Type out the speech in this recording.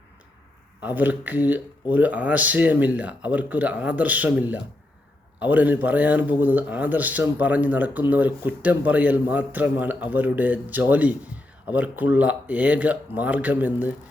അവർക്ക് ഒരു ആശയമില്ല, അവർക്കൊരു ആദർശമില്ല. അവരിനി പറയാൻ പോകുന്നത് ആദർശം പറഞ്ഞ് നടക്കുന്നവരെ കുറ്റം പറയൽ മാത്രമാണ് അവരുടെ ജോലി, അവർക്കുള്ള ഏക മാർഗമെന്ന്.